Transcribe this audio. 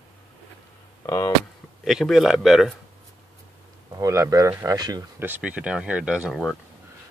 It can be a lot better. A whole lot better. Actually, the speaker down here doesn't work.